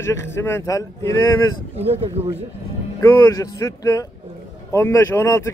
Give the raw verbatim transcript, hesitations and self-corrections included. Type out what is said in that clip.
Simental ineğimiz İnek de kıvırcık. Kıvırcık, sütlü, on beş on altı.